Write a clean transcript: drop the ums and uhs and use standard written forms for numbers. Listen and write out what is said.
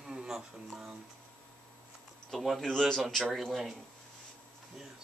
Muffin Man. The one who lives on Drury Lane. Yes.